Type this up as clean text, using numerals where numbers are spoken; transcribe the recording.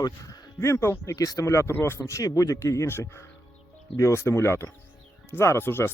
Вімпел, якийсь стимулятор росту, чи будь-який інший біостимулятор. Зараз уже.